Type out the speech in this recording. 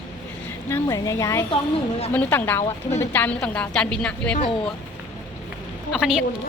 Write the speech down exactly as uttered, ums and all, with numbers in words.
หน้าเหมือนเนี่ยยาย ตองหนูเลยอะ มนุษย์ต่างดาวอะที่มันเป็นจานมนุษย์ต่างดาวจานบินอะ ยู เอฟ โอ อะเอาคันนี้